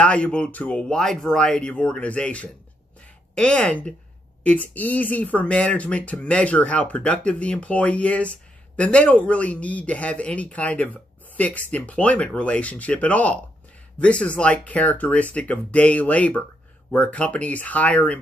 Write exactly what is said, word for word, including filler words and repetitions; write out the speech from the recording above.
Valuable to a wide variety of organizations, and it's easy for management to measure how productive the employee is, then they don't really need to have any kind of fixed employment relationship at all. This is like characteristic of day labor, where companies hire